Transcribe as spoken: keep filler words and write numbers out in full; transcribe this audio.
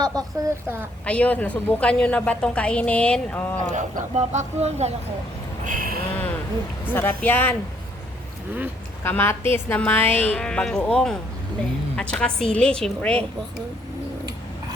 Pakulta. Ayun, nasubukan nyo na ba itong kainin? Oh. Papakulong ako. Mm. Sarap yan. Kamatis na may bagoong. At saka sili, syempre.